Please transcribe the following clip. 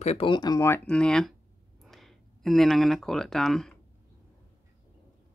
Purple and white in there, and then I'm going to call it done.